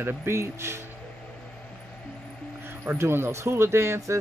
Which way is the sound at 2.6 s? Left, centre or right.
Right.